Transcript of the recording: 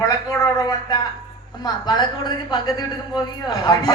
பழக்கோட வேண்டாம். ஆமா, பழக்க விடுறதுக்கு பக்கத்து வீட்டுக்கும் போவியோ?